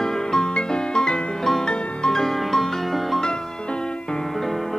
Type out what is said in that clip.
(no speech)